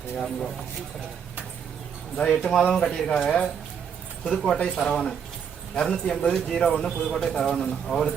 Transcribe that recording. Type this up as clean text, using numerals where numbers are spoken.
இந்த 8 மாதமும் கட்டியிருக்காங்க. புதுக்கோட்டை சரவணன் 280 01 புதுக்கோட்டை சரவணன். அவர்.